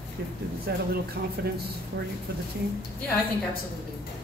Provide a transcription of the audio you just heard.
Is that a little confidence for you, for the team? Yeah, I think absolutely.